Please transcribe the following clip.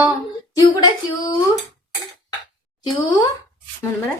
चिऊ कुठे? चिऊ, चिऊ म्हण बरं.